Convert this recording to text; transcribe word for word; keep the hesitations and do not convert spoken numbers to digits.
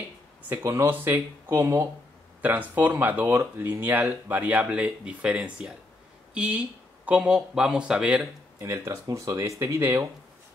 Se conoce como transformador lineal variable diferencial. Y como vamos a ver en el transcurso de este video,